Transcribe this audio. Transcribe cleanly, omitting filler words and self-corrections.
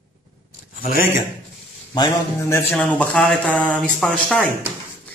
אבל רגע, מה אם המתנדב שלנו בחר את המספר 2?